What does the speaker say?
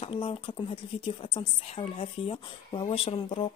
شاء الله نلقاكم هذا الفيديو في أتم الصحة والعافية، وعواشر مبروك.